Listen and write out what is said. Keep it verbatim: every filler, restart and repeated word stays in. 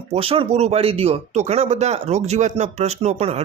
પોષણ પૂરું પાડી દો તો ઘણા બધા રોગ જીવાતના પ્રશ્નો પણ.